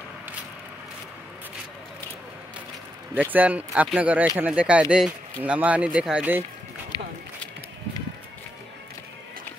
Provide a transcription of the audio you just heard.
দেখছেন, আপনাদের এখানে দেখায় দেই, নামানি দেখায় দেই।